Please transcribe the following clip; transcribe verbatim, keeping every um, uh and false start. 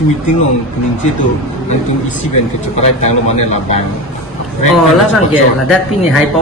Meeting long ningje to nangtum isi ben ke chuparai tanglo mane labang. Oh, labang ke ladak pini hai.